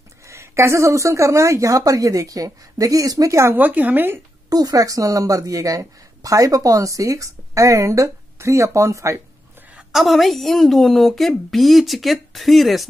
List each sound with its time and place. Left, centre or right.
0.2 s a woman's voice: right
3.5 s a woman's voice: right
4.5 s a woman's voice: right
9.9 s a woman's voice: centre